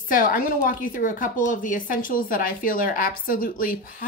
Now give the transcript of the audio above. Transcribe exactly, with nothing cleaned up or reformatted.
So I'm gonna walk you through a couple of the essentials that I feel are absolutely